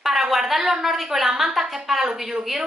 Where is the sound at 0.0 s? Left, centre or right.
Centre.